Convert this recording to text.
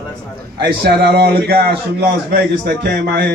Hey, shout out all the guys from Las Vegas that came out here.